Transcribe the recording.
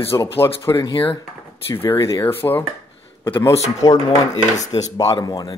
These little plugs put in here to vary the airflow, but the most important one is this bottom one.